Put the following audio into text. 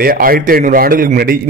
1500 ஆண்டுகளுக்கு முன்னாடி.